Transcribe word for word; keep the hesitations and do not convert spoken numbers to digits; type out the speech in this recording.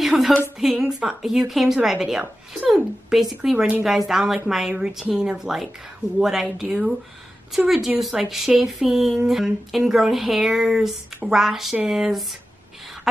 Of those things, you came to my video. So basically run you guys down like my routine of like what I do to reduce like chafing, ingrown hairs, rashes.